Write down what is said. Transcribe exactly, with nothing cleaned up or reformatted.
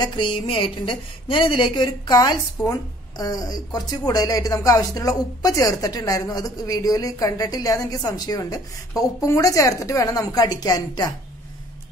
Creamy ആയിട്ടുണ്ട്. ഞാനിതിലേക്ക് ഒരു കാൽ സ്പൂൺ കുറച്ച് കൂടുതലായിട്ട് നമുക്ക് ആവശ്യത്തിനുള്ള ഉപ്പ് ചേർത്തിട്ടുണ്ടായിരുന്നു. അത് വീഡിയോയിൽ കണ്ടിട്ടില്ല എന്ന് എനിക്ക് സംശയമുണ്ട്. അപ്പൊ ഉപ്പും കൂടെ ചേർത്തിട്ട് വേണം നമുക്ക് അടിക്കാനിട്ടാ.